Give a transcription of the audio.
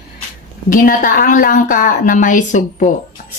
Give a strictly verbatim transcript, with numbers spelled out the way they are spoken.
Ginataang langka na may sugpo.